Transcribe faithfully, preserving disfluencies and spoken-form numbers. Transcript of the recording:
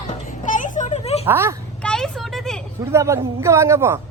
கை சுடுது. ஆ? கை சுடுது. சுடுதாப்பா, இங்க வாங்கப்பா.